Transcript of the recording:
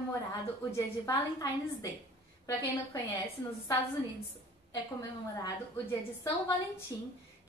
Comemorado o dia de Valentine's Day. Para quem não conhece, nos Estados Unidos é comemorado o dia de São Valentim,